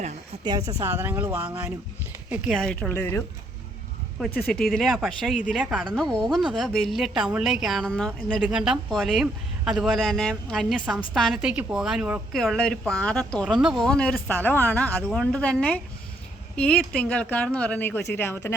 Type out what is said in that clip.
അത്യാവശ്യ സാധനങ്ങൾ വാങ്ങാനും ഒക്കെ ആയിട്ടുള്ളൊരു കൊച്ചു സിറ്റി. ഇതിലെ പക്ഷേ ഇതിലെ കടന്നു പോകുന്നത് വലിയ ടൗണിലേക്കാണെന്ന് നെടുങ്കണ്ടം പോലെയും അതുപോലെ തന്നെ അന്യ സംസ്ഥാനത്തേക്ക് പോകാനും ഒക്കെയുള്ള ഒരു പാത തുറന്നു പോകുന്ന ഒരു സ്ഥലമാണ്. അതുകൊണ്ട് തന്നെ ഈ തിങ്കൾക്കാടെന്ന് പറയുന്ന ഈ കൊച്ചു ഗ്രാമത്തിന്.